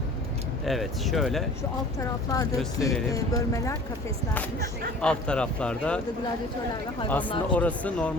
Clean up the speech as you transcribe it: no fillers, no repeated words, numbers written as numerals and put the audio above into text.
Evet, şöyle Şu alt taraflardaki gösterelim. Bölmeler kafeslermiş. Alt taraflarda Orada gladyatörler ve hayvanlar. Aslında orası normal.